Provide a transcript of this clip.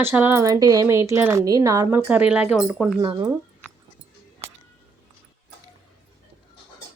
మసాలాలు అలాంటివి ఏమి వేయట్లేదండి, నార్మల్ కర్రీలాగే వండుకుంటున్నాను.